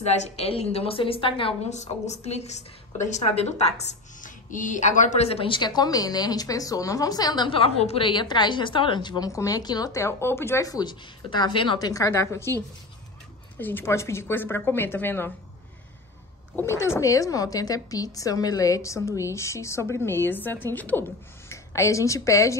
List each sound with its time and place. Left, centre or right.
0.0 s a woman's voice: left
13.6 s a woman's voice: centre
16.5 s a woman's voice: centre